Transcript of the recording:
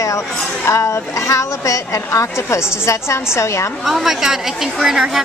Of halibut and octopus. Does that sound so yum? Oh my God, I think we're in our